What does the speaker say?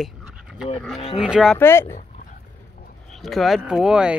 Good man. You drop it? Good boy.